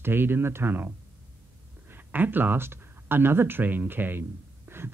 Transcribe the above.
Stayed in the tunnel. At last, another train came.